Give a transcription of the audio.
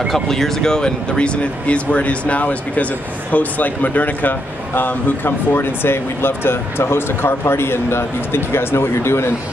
A couple of years ago, and the reason it is where it is now is because of hosts like Modernica, who come forward and say, we'd love to host a car party, and you think you guys know what you're doing, and